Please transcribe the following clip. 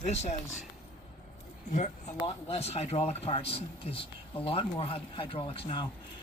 This has a lot less hydraulic parts. There's a lot more hydraulics now.